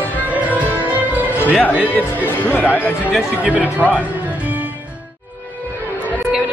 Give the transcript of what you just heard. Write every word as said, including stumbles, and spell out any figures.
So yeah, it, it's, it's good. I, I suggest you give it a try. Let's give it a